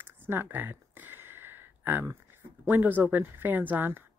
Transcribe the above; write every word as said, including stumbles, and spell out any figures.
It's not bad. Um, windows open, fans on.